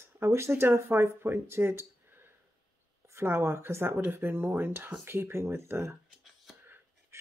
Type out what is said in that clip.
I wish they'd done a 5-pointed flower, because that would have been more in keeping with the